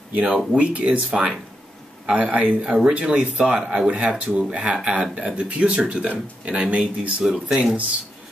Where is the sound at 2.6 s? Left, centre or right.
Centre.